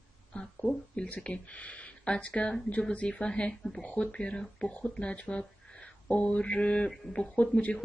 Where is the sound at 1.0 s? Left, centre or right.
Left.